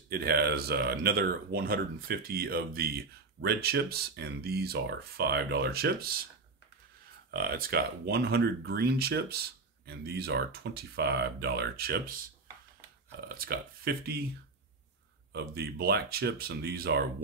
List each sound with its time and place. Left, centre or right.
0.1 s speech: right
7.2 s speech: right
13.2 s speech: right
15.3 s speech: right